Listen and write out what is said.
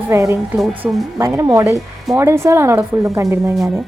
Wearing ക്ലോത്ത്സും ഭയങ്കര മോഡൽസുകളാണ് അവിടെ ഫുള്ളും കണ്ടിരുന്നത് ഞാൻ.